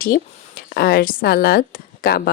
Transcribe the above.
আর সালাদ, কাবাব।